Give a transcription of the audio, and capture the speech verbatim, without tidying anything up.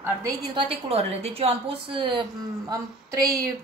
Ardei din toate culorile. Deci eu am pus, am trei.